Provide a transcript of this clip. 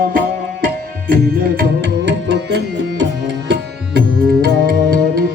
Kill ગોપકન્યા. Murari.